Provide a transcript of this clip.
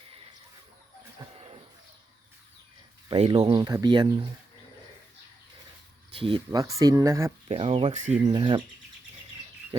ไปลงทะเบียน ฉีดวัคซีนนะครับ ไปเอาวัคซีนนะครับ